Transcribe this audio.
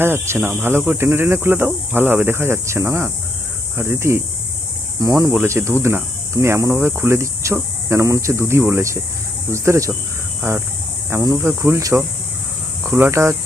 যাচ্ছে না, ভালো করে টেনে টেনে খুলে দাও, ভালো হবে, দেখা যাচ্ছে না না। আর দিদি মন বলেছে দুধ না, তুমি এমনভাবে খুলে দিচ্ছ যেন মনে হচ্ছে দুধই বলেছে, বুঝতে পেরেছো? আর এমনভাবে খুলছো, খোলাটা।